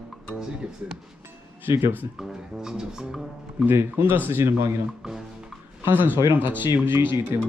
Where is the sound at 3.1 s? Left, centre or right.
Centre.